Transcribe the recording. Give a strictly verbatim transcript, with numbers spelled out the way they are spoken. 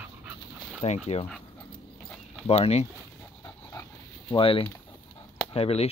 Thank you. Barney. Wiley. Can I have your leash?